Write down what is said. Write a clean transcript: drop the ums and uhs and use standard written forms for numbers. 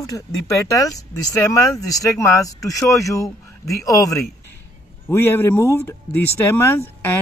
The petals, the stamens, the stigmas to show you the ovary. We have removed the stamens and